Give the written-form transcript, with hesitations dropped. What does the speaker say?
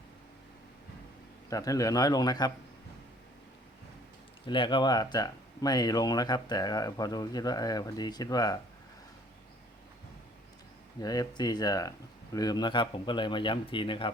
ตัดให้เหลือน้อยลงนะครับ ทีแรกก็ว่าจะไม่ลงแล้วครับ แต่พอดูคิดว่าพอดีคิดว่า เดี๋ยว FC จะลืมนะครับ ผมก็เลยมาย้ำอีกทีนะครับ